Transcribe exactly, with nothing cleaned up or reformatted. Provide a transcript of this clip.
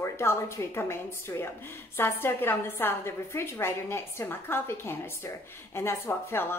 Dollar Tree Command Strip. So I stuck it on the side of the refrigerator next to my coffee canister, and that's what fell off.